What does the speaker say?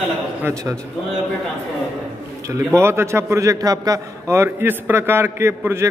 अच्छा अच्छा, दोनों जगह पे ट्रांसफर होता है। चलिए, बहुत अच्छा प्रोजेक्ट है आपका। और इस प्रकार के प्रोजेक्ट।